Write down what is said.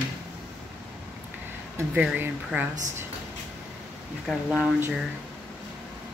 I'm very impressed. You've got a lounger.